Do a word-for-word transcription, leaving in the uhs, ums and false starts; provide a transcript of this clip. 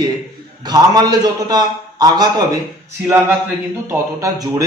ঘা মারলে যতটা আঘাত হবে, শিলাগাত্রে কিন্তু ততটা জোরে।